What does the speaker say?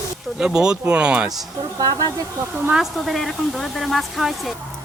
বহুত পুরনো মাছ। তোর বাবা যে কত মাছ তোদের এরকম ধরে ধরে মাছ খাওয়াইছে।